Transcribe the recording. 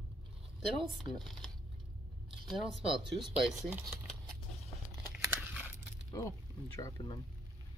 They don't smell too spicy. Oh, I'm dropping them.